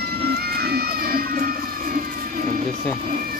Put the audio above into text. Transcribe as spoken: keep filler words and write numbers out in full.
Everything.